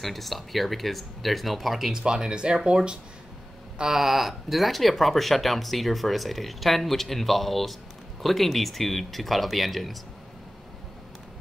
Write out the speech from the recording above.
Going to stop here because there's no parking spot in this airport. There's actually a proper shutdown procedure for a Citation 10, which involves clicking these two to cut off the engines.